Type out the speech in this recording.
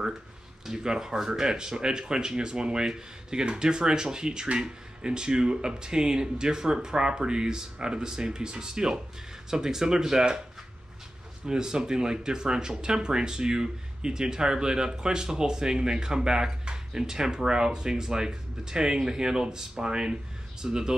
And you've got a harder edge. So edge quenching is one way to get a differential heat treat and to obtain different properties out of the same piece of steel. Something similar to that is something like differential tempering. So you heat the entire blade up, quench the whole thing, and then come back and temper out things like the tang, the handle, the spine, so that